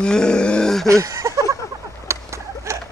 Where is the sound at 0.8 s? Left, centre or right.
Right.